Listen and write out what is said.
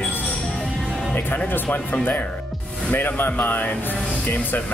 It kind of just went from there. Made up my mind, game, set,